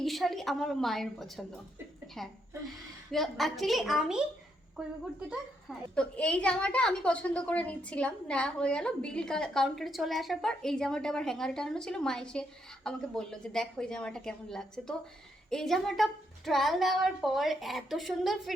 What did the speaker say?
এই শাড়ি আমার মায়ের পছন্দ। হ্যাঁ, অ্যাকচুয়ালি আমি কই কুর্তিটা, হ্যাঁ, তো এই জামাটা আমি পছন্দ করে নিচ্ছিলাম, নেওয়া হয়ে গেল। বিল কাউন্টারে চলে আসার পর এই জামাটা আবার হ্যাঙ্গারে টানানো ছিল। মা এসে আমাকে বললো যে দেখো এই জামাটা কেমন লাগছে। তো এই জামাটা ট্রায়াল দেওয়ার পর এত সুন্দর।